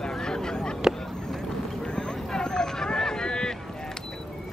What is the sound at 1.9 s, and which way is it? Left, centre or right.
Vehicle, left.